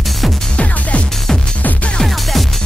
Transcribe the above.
Turn off that. Turn off that.